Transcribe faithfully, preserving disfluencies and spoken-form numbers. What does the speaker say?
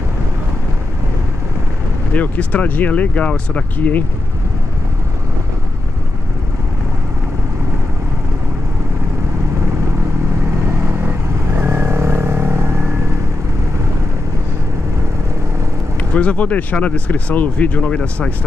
Meu, que estradinha legal essa daqui, hein? Depois eu vou deixar na descrição do vídeo o nome dessa estrada.